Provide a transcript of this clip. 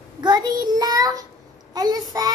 Gorilla, elephant.